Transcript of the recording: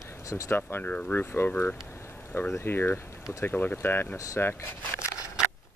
Some stuff under a roof over here. We'll take a look at that in a sec.